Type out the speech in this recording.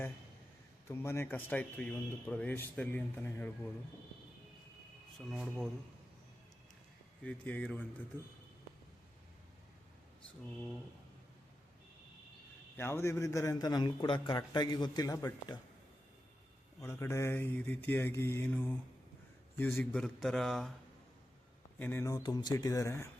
ತುಂಬಾ ಕಷ್ಟ ಇತ್ತು ಈ ಒಂದು ಪ್ರದೇಶದಲ್ಲಿ ಅಂತಲೇ ಹೇಳ್ಬೋದು. ಸೊ ನೋಡ್ಬೋದು ಈ ರೀತಿಯಾಗಿರುವಂಥದ್ದು. ಸೊ ಯಾವ ದೇವರಿದ್ದಾರೆ ಅಂತ ನನಗೂ ಕೂಡ ಕರೆಕ್ಟಾಗಿ ಗೊತ್ತಿಲ್ಲ. ಬಟ್ ಒಳಗಡೆ ಈ ರೀತಿಯಾಗಿ ಏನು ಯೂಸಿಗೆ ಬರುತ್ತಾರ ಏನೇನೋ ತುಂಬಿಸಿಟ್ಟಿದ್ದಾರೆ.